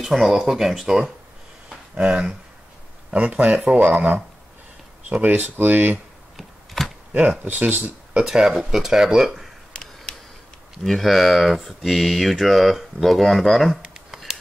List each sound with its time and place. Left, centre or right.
0.0 s speech: centre
2.0 s speech: right
5.2 s speech: right
6.3 s a sound: centre
7.2 s speech: right
8.2 s speech: centre
9.7 s a sound: centre
10.8 s speech: centre